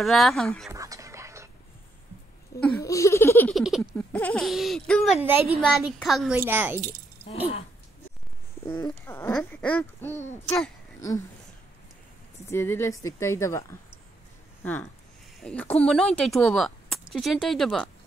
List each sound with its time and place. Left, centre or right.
0.0 s laughter: centre
0.7 s music: centre
2.6 s laughter: centre
5.9 s a woman's voice: centre
8.6 s speech: centre
10.4 s laughter: centre
12.4 s speech: centre
15.4 s laughter: centre